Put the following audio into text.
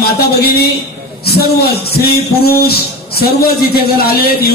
माता भगिनी, सर्व स्त्री पुरुष सर्व जिथे जण आलेले आहेत.